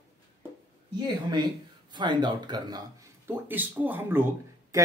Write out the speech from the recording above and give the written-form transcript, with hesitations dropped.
ये हमें find out करना। तो इसको हम लोग।